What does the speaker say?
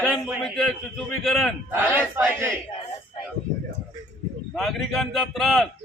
स्मशानभूमीचे सुशोभीकरण, नागरिकांचा त्रास.